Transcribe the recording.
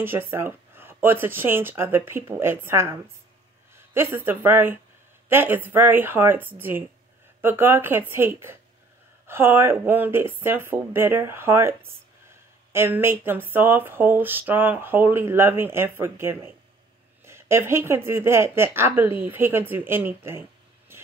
Yourself or to change other people at times. That is very hard to do. But God can take hard, wounded, sinful, bitter hearts and make them soft, whole, strong, holy, loving, and forgiving. If he can do that, then I believe he can do anything.